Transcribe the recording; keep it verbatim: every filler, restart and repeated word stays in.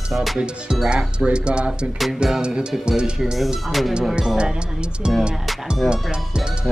Saw a big serac break off and came down and hit the glacier. It was, it was really Off the north cool. side of Huntington, Yeah. yeah, that's Yeah. impressive.